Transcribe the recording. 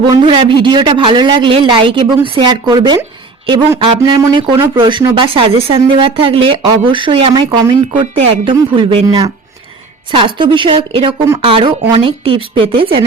বন্ধুরা, ভিডিওটা ভালো লাগলে লাইক এবং শেয়ার করবেন এবং আপনার মনে কোনো প্রশ্ন বা সাজেশন দেওয়ার থাকলে অবশ্যই আমায় কমেন্ট করতে একদম ভুলবেন না। স্বাস্থ্য বিষয়ক এরকম আরও অনেক টিপস পেতে চ্যানেল।